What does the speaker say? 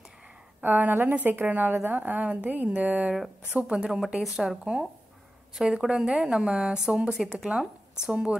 நல்லெண்ணெய் சேர்க்குறனால தான் வந்து இந்த சூப் வந்து ரொம்ப டேஸ்ட்டாக இருக்கும். ஸோ இது கூட வந்து நம்ம சோம்பு சேர்த்துக்கலாம். சோம்பு ஒரு